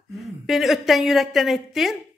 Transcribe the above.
Beni ötten yürekten ettin.